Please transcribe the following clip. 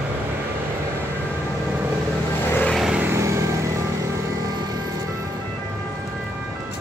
(no speech)